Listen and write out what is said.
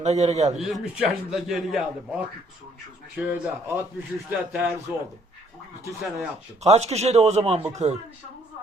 Geri geldim. 23 yaşında geri geldim. Şöyle 63'te terhis oldum. 2 sene yaptım. Kaç kişiydi o zaman bu köy?